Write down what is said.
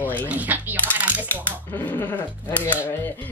You want to Okay, ready?